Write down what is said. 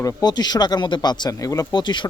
2500 টাকার মধ্যে পাচ্ছেন এগুলো, 2500।